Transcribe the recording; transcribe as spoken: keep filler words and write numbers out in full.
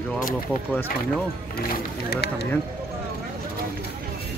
Yo hablo poco español y inglés también. Um,